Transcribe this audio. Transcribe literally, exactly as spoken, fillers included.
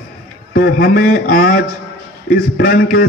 तो हमें आज इस प्रण के।